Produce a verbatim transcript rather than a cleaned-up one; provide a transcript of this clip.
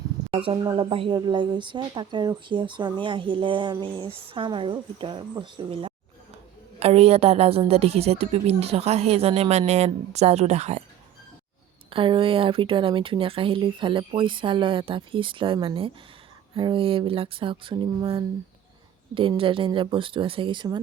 এজন অলপ বাহিৰত ওলাই গৈছে, তাকে ৰখি আছোঁ আমি, আহিলে আমি চাম আৰু ভিতৰৰ বস্তুবিলাক। আৰু ইয়াত দাদাজন যে দেখিছে টুপি পিন্ধি থকা, সেইজনে মানে যাদু দেখায়। আৰু ইয়াৰ ভিতৰত আমি ধুনীয়াকৈ আহিলোঁ। ইফালে পইচা লয়, এটা ফিজ লয় মানে। আৰু এইবিলাক চাওকচোন, ইমান ডেঞ্জাৰ ডেঞ্জাৰ বস্তু আছে কিছুমান।